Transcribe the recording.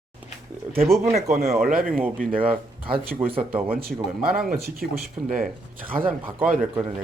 대부분의 거는 얼라이빙 모비 내가 가지고 있었던 원칙을 웬만한 건 지키고 싶은데 가장 바꿔야 될 거는.